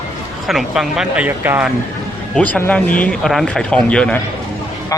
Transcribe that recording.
ขนมปังบ้านอัยการโอ้ชั้นล่างนี้ร้านขายทองเยอะนะ